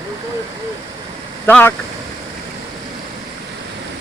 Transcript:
Так.